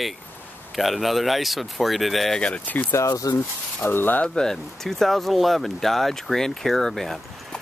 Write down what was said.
Hey, got another nice one for you today. I got a 2011 Dodge Grand Caravan.